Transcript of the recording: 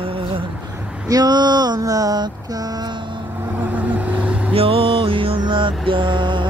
You're not God. You're not God.